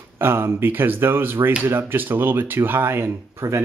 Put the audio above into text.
because those raise it up just a little bit too high and prevent